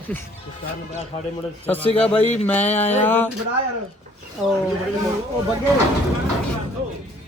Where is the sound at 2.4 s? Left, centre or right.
Centre.